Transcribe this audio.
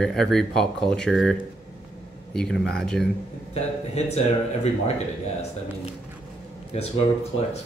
Every pop culture you can imagine. That hits every market, I guess. I mean, I guess whoever clicks.